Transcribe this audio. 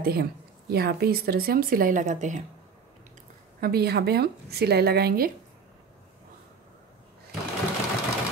हैं। यहाँ पे इस तरह से हम सिलाई लगाते हैं। अभी यहाँ पे हम सिलाई लगाएंगे।